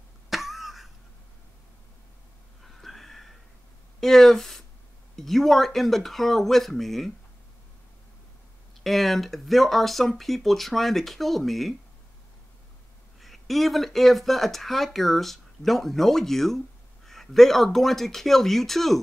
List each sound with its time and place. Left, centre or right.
0.3 s cough: centre
2.6 s a sound: centre
4.0 s speech: centre
8.8 s speech: centre
13.2 s speech: centre